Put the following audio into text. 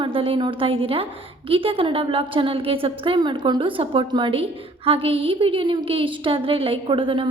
ಮಾಡ್ದಲೇ ನೋಡ್ತಾ ಇದ್ದೀರಾ, ಗೀತಾ ಕನ್ನಡ ಬ್ಲಾಗ್ ಚಾನಲ್ಗೆ ಸಬ್ಸ್ಕ್ರೈಬ್ ಮಾಡಿಕೊಂಡು ಸಪೋರ್ಟ್ ಮಾಡಿ. ಹಾಗೆ ಈ ವಿಡಿಯೋ ನಿಮಗೆ ಇಷ್ಟ ಆದರೆ ಲೈಕ್ ಕೊಡೋದನ್ನು.